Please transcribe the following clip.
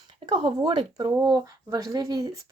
Яка говорить про важливі.